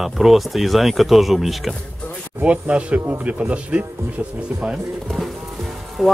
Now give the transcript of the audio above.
Просто и Занька тоже умничка. Вот наши угли подошли. Мы сейчас высыпаем.